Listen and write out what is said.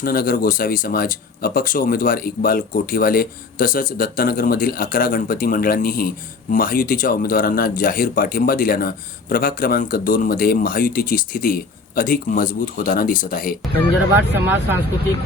कृष्णनगर गोसावी समाज, अपक्ष उमेदवार इक्बाल कोठीवाले तसंच दत्तनगरमधील 11 गणपती मंडळांनीही महायुतीच्या उमेदवारांना जाहीर पाठिंबा दिल्यानं प्रभाग क्रमांक 2मध्ये महायुतीची स्थिती अधिक मजबूत होताना दिसत आहे. कंजरभाट समाज सांस्कृतिक.